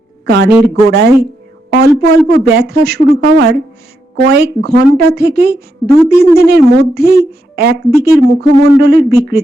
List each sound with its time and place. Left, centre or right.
0.3 s a woman's voice: right